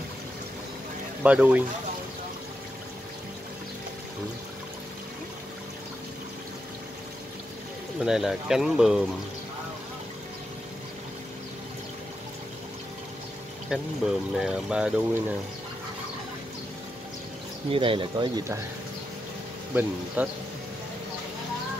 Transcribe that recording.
Ba đuôi. Bên đây là cánh buồm. Cánh buồm nè, ba đuôi nè. Dưới đây là có gì ta? Bình tích.